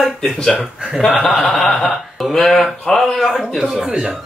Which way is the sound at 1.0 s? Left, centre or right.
Centre.